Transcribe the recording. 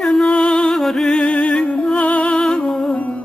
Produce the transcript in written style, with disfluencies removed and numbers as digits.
Kenarına.